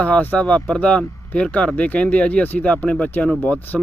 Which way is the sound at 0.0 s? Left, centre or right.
Left.